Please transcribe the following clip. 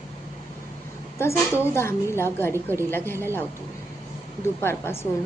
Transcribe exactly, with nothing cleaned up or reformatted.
तसा तो दामिनीला गाडी कडेला घ्यायला लावतो. दुपारपासून.